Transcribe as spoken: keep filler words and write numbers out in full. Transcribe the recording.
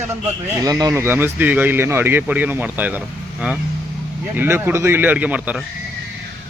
ಇಲ್ಲ, ನಾವು ಗಮನಿಸ್ತೀವಿ ಈಗ ಇಲ್ಲೇನೋ ಅಡುಗೆ ಪಡಿಗೆನೋ ಮಾಡ್ತಾ ಇದ್ದಾರೆ. ಹಾಂ, ಇಲ್ಲೇ ಕುಡಿದು ಇಲ್ಲೇ ಅಡುಗೆ ಮಾಡ್ತಾರೆ.